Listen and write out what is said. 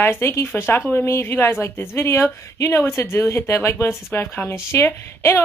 Guys, thank you for shopping with me. If you guys like this video, you know what to do. Hit that like button, subscribe, comment, share, and